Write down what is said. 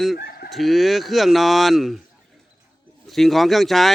ถือเครื่องนอน สิ่งของเครื่องใช้